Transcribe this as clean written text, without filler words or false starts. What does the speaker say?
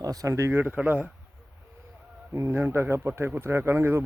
آ سنڈیکیٹ کھڑا، انجن ٹکا، پٹھے کتریا کرن گے۔